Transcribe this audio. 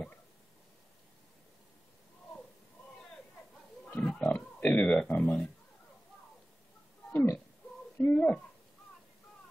Give me back my money. Give me it. Give me back.